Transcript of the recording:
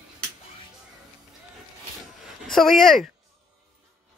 So are you.